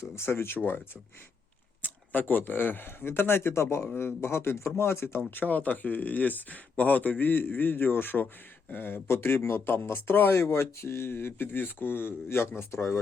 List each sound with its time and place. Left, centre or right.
0.3 s speech: left
1.8 s speech: left
5.3 s speech: left
9.0 s speech: left
9.8 s speech: left
10.4 s speech: left